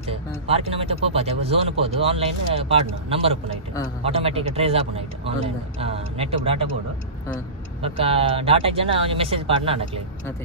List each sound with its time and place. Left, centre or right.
0.0 s speech: right
7.8 s speech: right